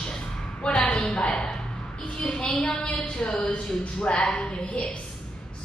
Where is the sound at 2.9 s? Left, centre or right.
Left.